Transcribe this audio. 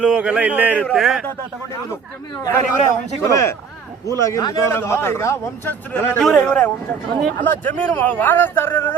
ಹೋಗಲ್ಲ, ಇಲ್ಲೇ ಇರುತ್ತೆ. ಯಾರು ಇವರೇ ವಂಶಿಕರು? ಕೂಲಾಗಿ ನಿಧಾನವಾಗಿ ಮಾತಾಡ್ರಿ. ಇವರೇ ವಂಶಸ್ಥರು. ಅಲ್ಲ, ಜಮೀನು ವಾರಸ್ದಾರರು.